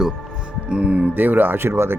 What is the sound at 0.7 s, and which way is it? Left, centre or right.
Speech, right.